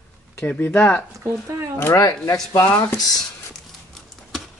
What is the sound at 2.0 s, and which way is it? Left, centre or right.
Speech, left.